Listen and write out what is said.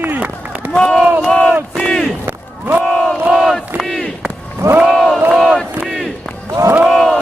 Молодці! Молодці! Молодці!